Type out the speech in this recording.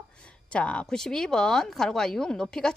자, 92번 가로가 6, 높이가